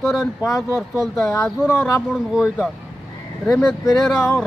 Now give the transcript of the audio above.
तर आनी 5 वर्स चलता, आजून हांव रांपोण वयता. रेमेद पेरेरा हांव.